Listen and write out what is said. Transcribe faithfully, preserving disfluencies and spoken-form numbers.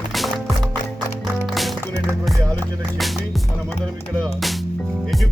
చేసుకునేటటువంటి ఆలోచన చేసి మనమందరం ఇక్కడ.